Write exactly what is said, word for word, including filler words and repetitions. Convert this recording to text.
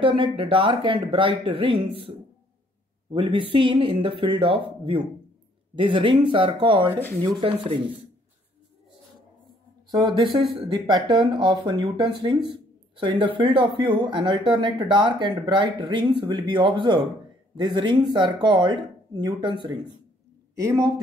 Alternate dark and bright rings will be seen in the field of view. These rings are called Newton's rings. So this is the pattern of Newton's rings. So in the field of view, an alternate dark and bright rings will be observed. These rings are called Newton's rings. Aim of